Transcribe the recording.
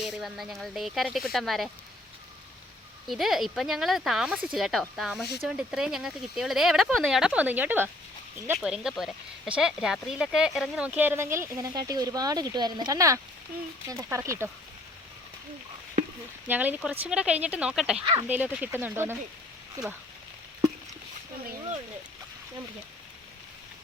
കയറി വന്ന ഞങ്ങളുടെ കരട്ടിക്കുട്ടന്മാരെ. ഇത് ഇപ്പം ഞങ്ങൾ താമസിച്ചു കേട്ടോ. താമസിച്ചുകൊണ്ട് ഇത്രയും ഞങ്ങൾക്ക് കിട്ടിയുള്ളൂ. ദേ എവിടെ പോന്നു, എവിടെ പോന്നു, ഇങ്ങോട്ട് വാ. ഇങ്ക പോരെ, ഇങ്ക പോരെ. പക്ഷേ രാത്രിയിലൊക്കെ ഇറങ്ങി നോക്കിയായിരുന്നെങ്കിൽ ഇതിനെക്കാട്ടി ഒരുപാട് കിട്ടുമായിരുന്നു. കണ്ണാ എന്താ പറക്കിട്ടോ. ഞങ്ങളിനി കുറച്ചും കൂടെ കഴിഞ്ഞിട്ട് നോക്കട്ടെ എന്തെങ്കിലുമൊക്കെ കിട്ടുന്നുണ്ടോന്ന്. വാ. ഞാൻ പിടിക്കാം.